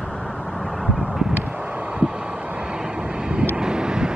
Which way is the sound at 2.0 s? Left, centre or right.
Centre.